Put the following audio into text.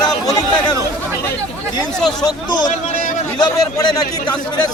বলুক না কেন, 370 বিলোপের পরে নাকি কাশ্মীরের।